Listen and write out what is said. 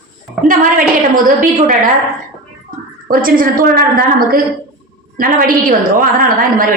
இந்த மாதிரி வடிகட்டும் போது பீட்ரூட்டோட ஒரு சின்ன சின்ன தூளெல்லாம் இருந்தால் நமக்கு நல்லா வடிகட்டி வந்துடும். அதனால தான் இந்த மாதிரி.